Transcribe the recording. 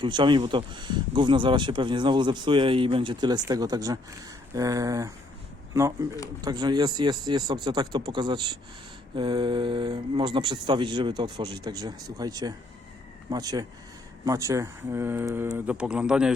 Kluczami, bo to gówno zaraz się pewnie znowu zepsuje i będzie tyle z tego, także no, także jest opcja tak to pokazać, można przedstawić, żeby to otworzyć, także słuchajcie, macie do poglądania.